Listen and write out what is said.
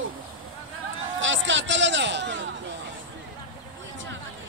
La scatta, Leonardo!